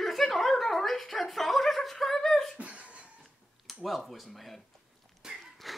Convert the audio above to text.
You think I'm gonna reach 10,000 subscribers? Well, voice in my head.